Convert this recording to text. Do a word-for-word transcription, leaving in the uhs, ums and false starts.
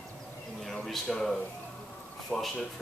And you know, we just gotta flush it for.